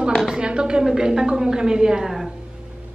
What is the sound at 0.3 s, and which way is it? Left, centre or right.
A woman's voice, centre.